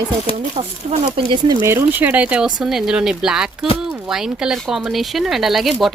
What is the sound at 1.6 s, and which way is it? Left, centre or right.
Speech, right.